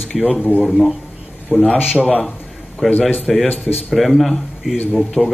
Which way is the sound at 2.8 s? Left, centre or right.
Centre.